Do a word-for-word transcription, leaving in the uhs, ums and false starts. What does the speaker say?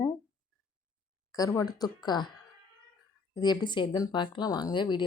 கருவாடு தொக்கா இது எப்படி செய்யுதுன்னு பார்க்கலாம் வாங்க. வீடியோ.